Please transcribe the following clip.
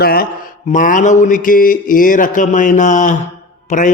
మానవునికి ఏ రకమైన.